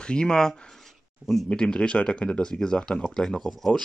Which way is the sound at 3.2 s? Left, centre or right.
Left.